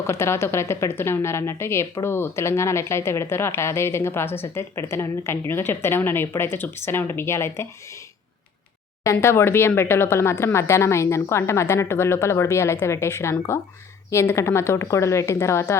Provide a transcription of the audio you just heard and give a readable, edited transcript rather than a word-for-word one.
ఒకరి తర్వాత ఒకరైతే పెడుతూనే ఉన్నారు అన్నట్టు. ఇక ఎప్పుడు తెలంగాణలో ఎట్లయితే పెడతారో అట్లా అదే విధంగా ప్రాసెస్ అయితే పెడుతూనే ఉన్నాను, కంటిన్యూగా చెప్తూనే ఉన్నాను. ఎప్పుడైతే చూపిస్తూనే ఉంటాను బియ్యాలు అయితే. అంతా ఒడిబియ్యం పెట్టే లోపల మాత్రం మధ్యాహ్నం అయిందనుకో, అంటే మధ్యాహ్నం 12 లోపల ఒడిబియ్యాలు అయితే పెట్టేసారు అనుకో. ఎందుకంటే మా తోటికోడలు పెట్టిన తర్వాత.